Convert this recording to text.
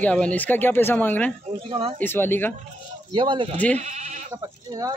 क्या बने इसका क्या पैसा मांग रहे हैं इस वाली का? ये वाले का जी। 25,000।